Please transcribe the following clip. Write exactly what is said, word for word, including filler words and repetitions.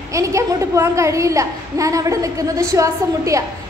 എനിക്ക് അങ്ങോട്ട് പോകാൻ കഴിയില്ല. ഞാൻ അവിടെ നിൽക്കുന്നത് ശ്വാസം മുട്ടിയ.